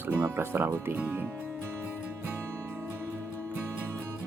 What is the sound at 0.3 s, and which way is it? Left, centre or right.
Speech, right.